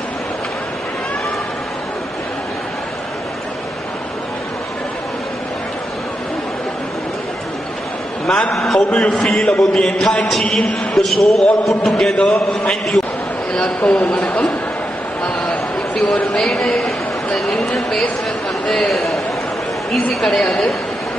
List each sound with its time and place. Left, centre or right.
8.3 s music: centre
8.5 s speech: centre
8.9 s music: centre
11.0 s speech: centre
12.1 s speech: centre
15.2 s a sound: centre
16.3 s a man's voice: centre
20.2 s music: centre